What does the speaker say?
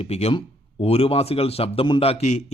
ഊരുവാസികൾ ശബ്ദമുണ്ടാക്കി.